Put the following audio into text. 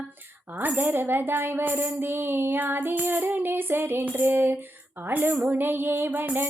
ஆதரவதாய் வருந்தி ஆதி அருணேசர் என்று ஆளுமுனையே வண.